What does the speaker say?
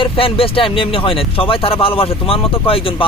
Fan বেসটা এমনি এমনি হয় না, সবাই তারা ভালোবাসে। তোমার মতো কয়েকজন।